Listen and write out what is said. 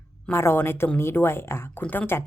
มารอในตรงนี้ด้วยคุณต้องจัด